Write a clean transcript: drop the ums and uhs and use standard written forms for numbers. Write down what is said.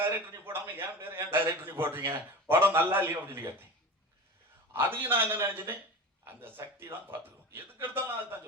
Director நீ போடாம என் பேரை ஏன் டைரக்டர் நீ போடுறீங்க, படம் நல்லா இல்லையோ அப்படின்னு கேட்டேன். அதையும் நான் என்ன நினைச்சிட்டேன், அந்த சக்தி தான் பார்த்துக்கணும். எதுக்கு எடுத்தாலும் அதுதான்.